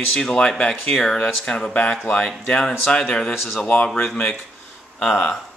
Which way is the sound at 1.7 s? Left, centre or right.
Left.